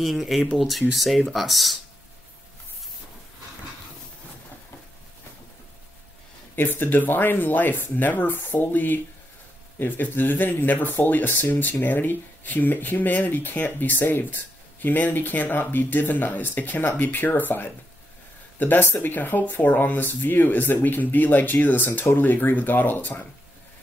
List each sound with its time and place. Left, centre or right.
0.0 s speech: centre
6.5 s speech: left